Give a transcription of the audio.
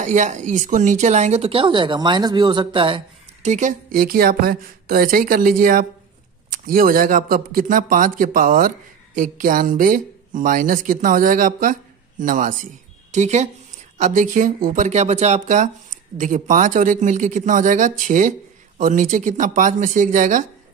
या इसको नीचे लाएंगे तो क्या हो जाएगा, माइनस भी हो सकता है, ठीक है, एक ही आप है, तो ऐसे ही कर लीजिए आप। ये हो जाएगा आपका कितना, 5 के पावर 91 माइनस कितना हो जाएगा आपका 89, ठीक है। अब देखिए ऊपर क्या बचा आपका, देखिए 5 और 1 मिलके कितना हो जाएगा 6, और नीचे कितना 5 में से 1 जाएगा।